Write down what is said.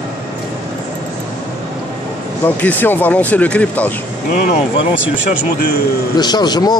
Donc ici, on va lancer le cryptage. Non, non, non, on va lancer le chargement de. Le chargement.